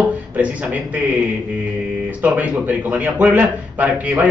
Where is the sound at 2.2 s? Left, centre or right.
Right.